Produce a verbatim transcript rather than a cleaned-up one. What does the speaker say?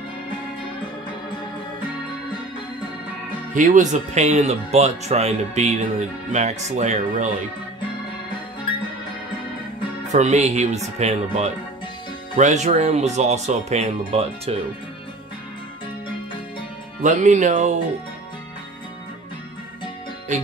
He was a pain in the butt trying to beat in the Max Lair, really. For me, he was a pain in the butt. Reshiram was also a pain in the butt, too. Let me know.